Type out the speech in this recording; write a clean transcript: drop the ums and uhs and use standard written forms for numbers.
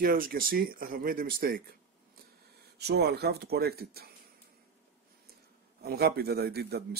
Here, as you can see, I have made a mistake, so I'll have to correct it. I'm happy that I did that mistake.